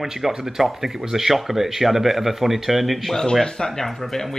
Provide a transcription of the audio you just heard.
When she got to the top, I think it was the shock of it. She had a bit of a funny turn, didn't she? Well, she just sat down for a bit and we